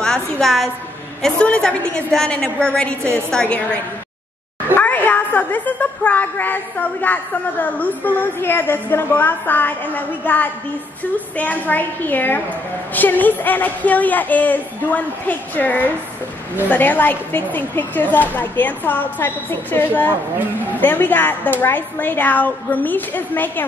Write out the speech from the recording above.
I'll see you guys as soon as everything is done and if we're ready to start getting ready. All right, y'all, so this is the progress. So we got some of the loose balloons here that's gonna go outside, and then we got these two stands right here. Shanice and Akilia is doing pictures. So they're like fixing pictures up, like dance hall type of pictures up. Then we got the rice laid out. Ramesh is making